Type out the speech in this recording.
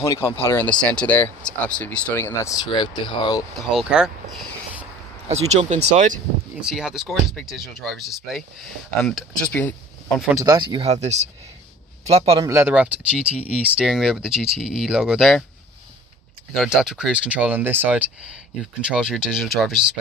Honeycomb pattern in the center there. It's absolutely stunning, and that's throughout the whole car. As we jump inside, you can see you have this gorgeous big digital driver's display, and just be on front of that you have this flat bottom leather wrapped GTE steering wheel with the GTE logo there. You've got adaptive cruise control on this side. You control your digital driver's display.